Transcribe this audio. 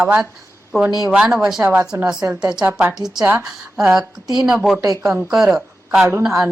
गावात कोणी वाणवशा वाचून असेल त्याच्या पाठीच्या 3 बोटे कंकर काढून आण.